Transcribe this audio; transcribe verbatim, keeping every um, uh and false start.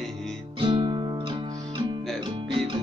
That would be the